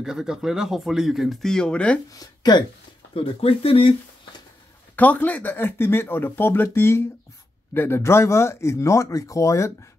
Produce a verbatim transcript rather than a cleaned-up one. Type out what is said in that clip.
Graphic calculator, hopefully you can see over there. Okay, so the question is, calculate the estimate of the probability that the driver is not required.